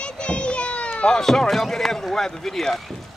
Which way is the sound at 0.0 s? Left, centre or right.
Left.